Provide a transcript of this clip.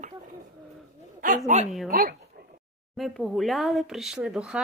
Зрозуміло. Ми погуляли, прийшли до хати.